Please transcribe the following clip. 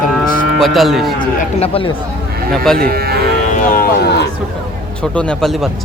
45। একটা নেপালি আছে। নেপালি, ছোট নেপালি বাচ্চা।